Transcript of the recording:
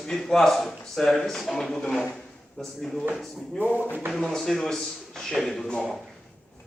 Від класу сервіс, а ми будемо наслідуватись від нього і будемо наслідуватись ще від одного.